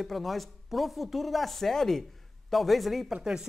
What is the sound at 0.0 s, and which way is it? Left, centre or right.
Speech, centre.